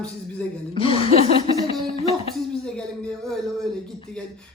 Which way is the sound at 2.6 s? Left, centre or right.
Centre.